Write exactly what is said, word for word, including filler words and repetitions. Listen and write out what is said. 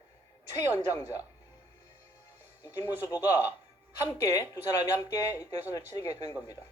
최연장자 김문수 후보가 함께 두 사람이 함께 대선을 치르게 된 겁니다.